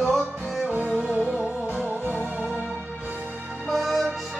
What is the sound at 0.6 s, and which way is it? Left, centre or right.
Music, right.